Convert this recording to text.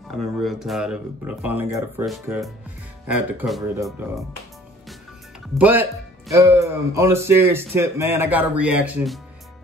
I've been real tired of it, but I finally got a fresh cut. I had to cover it up, dog. But on a serious tip, man, I got a reaction.